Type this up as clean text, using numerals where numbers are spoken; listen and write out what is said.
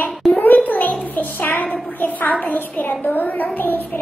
Muito leito fechado porque falta respirador, não tem respirador.